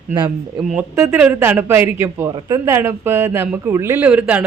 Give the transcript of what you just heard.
മൊത്തത്തിലൊരു തണുപ്പായിരിക്കും. പുറത്തും തണുപ്പ്, നമുക്ക് ഉള്ളിലൊരു തണുപ്പ്.